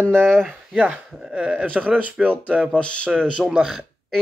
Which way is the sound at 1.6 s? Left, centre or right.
Right.